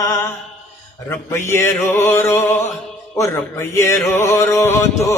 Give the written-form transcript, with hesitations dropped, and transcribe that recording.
روپئیے رو رو، او روپئیے رو رو۔